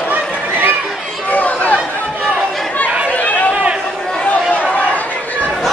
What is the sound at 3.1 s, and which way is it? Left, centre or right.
Chatter, left.